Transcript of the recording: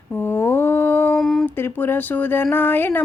ఓం త్రిపురసూదనాయ.